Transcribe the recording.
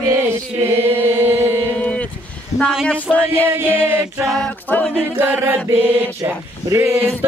Весь свет. Нанесла яєчок, повний коробечок.